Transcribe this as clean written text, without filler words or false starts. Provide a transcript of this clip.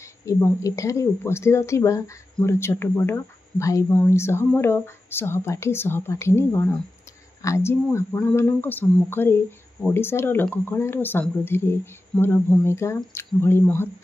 ଏବଂ ଏଠାରେ ଉପସ୍ଥିତ ଥିବା ମୋର ଛୋଟ ବଡ଼ ଭାଇ ଭଉଣୀ ସହ ମୋର ସହପାଠୀ ସହପାଠିନୀଗଣ, ଆଜି ମୁଁ ଆପଣମାନଙ୍କ ସମ୍ମୁଖରେ ଓଡ଼ିଶାର ଲୋକକଳାର ସମୃଦ୍ଧିରେ ମୋର ଭୂମିକା ଭଳି ମହତ୍ତ୍ୱ।